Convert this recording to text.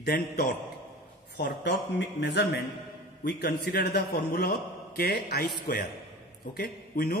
Then torque. For torque measurement, we consider the formula of Ki square. Okay, we know.